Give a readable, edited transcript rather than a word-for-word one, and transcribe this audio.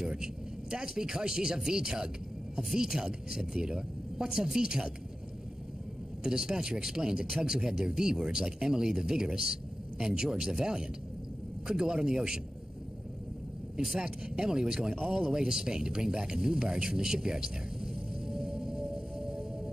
George. That's because she's a V-tug. A V-tug, said Theodore. What's a V-tug? The dispatcher explained that tugs who had their V words like Emily the Vigorous and George the Valiant could go out on the ocean. In fact, Emily was going all the way to Spain to bring back a new barge from the shipyards there.